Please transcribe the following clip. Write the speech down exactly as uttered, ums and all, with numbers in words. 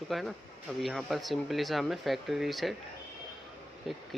चुका है ना। अब यहाँ पर सिंपली से हमें फैक्ट्री रीसेट पे।